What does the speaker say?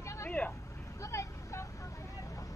Iya.